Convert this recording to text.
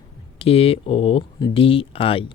KODI।